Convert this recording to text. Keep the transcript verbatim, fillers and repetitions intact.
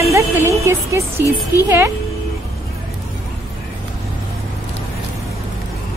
अंदर फिलिंग किस किस चीज़ की है।